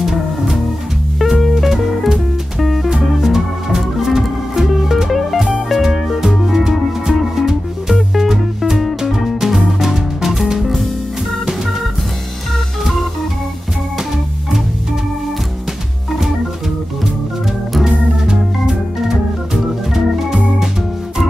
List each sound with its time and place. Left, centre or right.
0.0 s music: centre
2.6 s music: centre
3.1 s music: centre
6.0 s music: centre
6.4 s music: centre
17.8 s organ: right
19.0 s organ: centre